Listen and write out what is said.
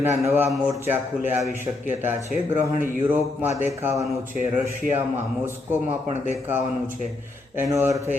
નવા મોરચા ખુલે આવી શક્યતા છે. ગ્રહણ યુરોપમાં દેખાવાનું છે, રશિયામાં, મોસ્કોમાં પણ દેખાવાનું છે. એનો અર્થ